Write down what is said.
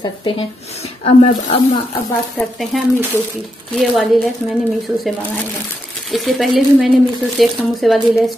सकते हैं। अब बात करते हैं मीशो की। ये वाली लेस मैंने मीशो से मंगाई है। इससे पहले भी मैंने मीशो से एक समोसे वाली लेस।